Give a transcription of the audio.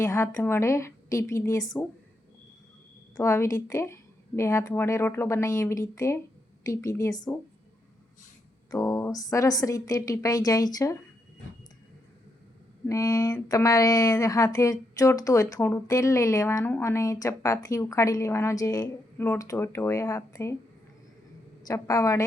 હાથ વડે ટીપી દેશું. તો આવી રીતે બે હાથ વડે રોટલો બનાવીએ એવી રીતે ટીપી દેશું, તો સરસ રીતે ટીપાઈ જાય છે. ને તમારે હાથે ચોંટતું હોય, થોડું તેલ લઈ લેવાનું અને ચપ્પાથી ઉખાડી લેવાનો જે લોટ ચોંટ્યો હોય હાથે ચપ્પા વડે.